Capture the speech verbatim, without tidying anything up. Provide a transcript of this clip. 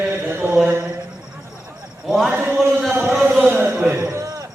જતો હોય. હું સાચું બોલું તો ભરોસો નથી કોઈ.